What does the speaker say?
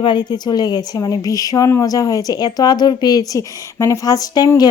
বাড়িতে চলে গেছে। মানে ভীষণ মজা হয়েছে, এত আদর পেয়েছি, মানে ফার্স্ট টাইম।